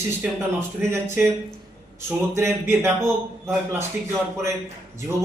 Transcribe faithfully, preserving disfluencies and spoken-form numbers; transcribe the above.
সিস্টেমটা নষ্ট হয়ে যাচ্ছে। সমুদ্রে ব্যাপকভাবে প্লাস্টিক যাওয়ার পরে জীব।